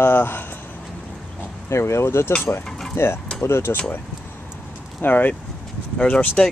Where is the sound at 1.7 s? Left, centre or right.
Left.